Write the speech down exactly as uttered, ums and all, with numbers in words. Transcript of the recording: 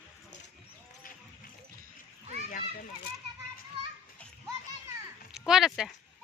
ক'ত আছে?